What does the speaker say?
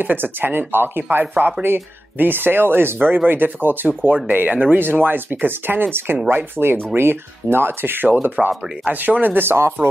If it's a tenant-occupied property, the sale is very, very difficult to coordinate. And the reason why is because tenants can rightfully agree not to show the property. As shown in this offer